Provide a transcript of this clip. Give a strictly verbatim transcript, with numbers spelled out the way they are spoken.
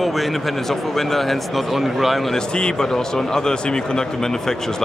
We're an independent software vendor, hence not only relying on S T, but also on other semiconductor manufacturers.